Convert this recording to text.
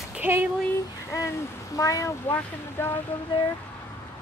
Kaylee and Maya walking the dog over there.